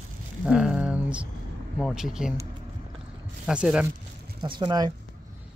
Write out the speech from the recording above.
And more chicken. That's it then. That's for now.